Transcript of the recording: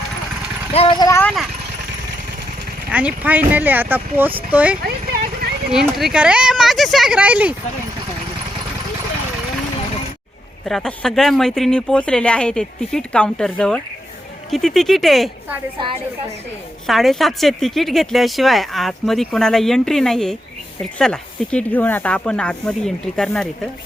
दरवाजा लावा ना. आणि फायनली आता पोचतोय. एंट्री कर. ए, माझी सॅग राहिली. तर आता सगळ्या मैत्रिणी पोहोचलेल्या आहेत ते तिकीट काउंटर जवळ. किती तिकीट आहे? 750. तिकीट घेतल्याशिवाय आतमध्ये कोणाला एंट्री नाही आहे. तर चला, तिकीट घेऊन आता आपण आतमध्ये एंट्री करणार इथं.